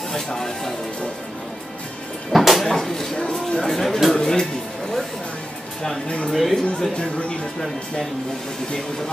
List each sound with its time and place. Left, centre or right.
0.1 s speech: centre
2.3 s speech: centre
2.6 s speech: centre
5.8 s speech: centre
6.3 s speech: centre